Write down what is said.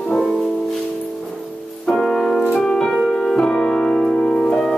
(no speech)